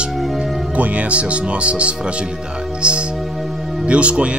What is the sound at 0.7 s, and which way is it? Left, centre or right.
Speech, right.